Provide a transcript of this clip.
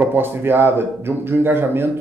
Proposta enviada, de um engajamento.